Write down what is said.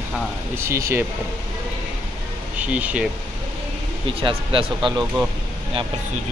हाँ, ये सी शेप है, सी शेप। पीछे एस्प्रेसो का लोगो, यहाँ पर।